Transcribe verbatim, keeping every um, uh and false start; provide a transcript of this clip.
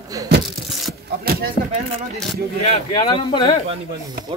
अपने साइज का पहन लो ना दीदी, जो भी है। ग्यारह नंबर है। पानी पानी।